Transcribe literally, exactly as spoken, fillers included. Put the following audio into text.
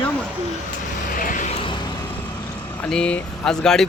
आणि आज गाडी.